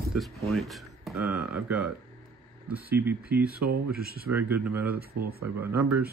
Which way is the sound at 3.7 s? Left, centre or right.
Right.